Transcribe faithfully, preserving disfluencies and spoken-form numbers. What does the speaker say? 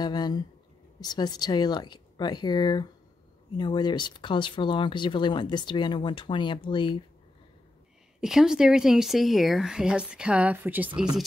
It's supposed to tell you, like right here, you know, whether it's cause for alarm, because you really want this to be under one twenty, I believe. It comes with everything you see here. It has the cuff, which is easy.